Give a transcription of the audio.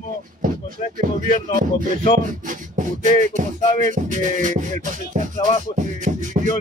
Contra este gobierno opresor. Ustedes, como saben, el potencial trabajo se dividió.